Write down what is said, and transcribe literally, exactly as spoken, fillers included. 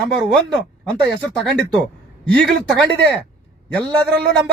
Number one ಅಂತ ಹೆಸರು ತಗೊಂಡಿತ್ತು. ಈಗಲೂ ತಗೊಂಡಿದೆ, ಎಲ್ಲದರಲ್ಲೂ ನಂಬರ್.